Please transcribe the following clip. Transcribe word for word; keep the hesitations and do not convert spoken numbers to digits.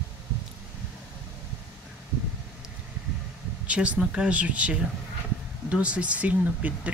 Чесно кажучи, досить сильно підтримує.